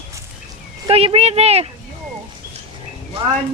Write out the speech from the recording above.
Go, you bring it there. One.